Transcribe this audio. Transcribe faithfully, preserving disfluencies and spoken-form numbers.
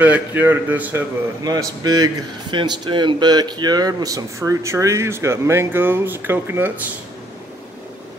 Backyard, it does have a nice big fenced-in backyard with some fruit trees, got mangoes, coconuts.